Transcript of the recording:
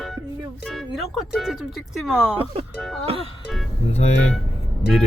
이게 무슨 이런 컨텐츠 좀 찍지 마. 인사해. 미리.